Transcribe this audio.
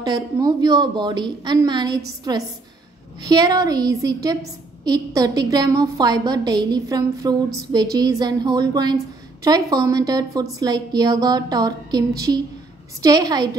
Move your body and manage stress. Here are easy tips. Eat 30 grams of fiber daily from fruits, veggies and whole grains. Try fermented foods like yogurt or kimchi. Stay hydrated.